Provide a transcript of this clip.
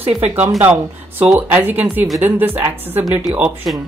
So if I come down, so as you can see within this accessibility option,